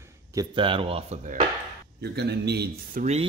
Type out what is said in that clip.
Get that off of there. You're gonna need three